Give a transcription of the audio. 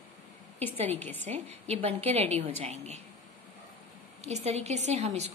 इस तरीके से ये बन के रेडी हो जाएंगे। इस तरीके से हम इसको।